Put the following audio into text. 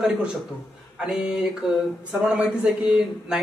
करू शकतो. आणि एक सर्वांना माहितीच आहे की.